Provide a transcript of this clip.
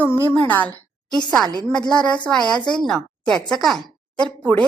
तुम्ही म्हणाल की सालींमधला रस वाया जाईल ना, त्याचं काय? तर पुढे.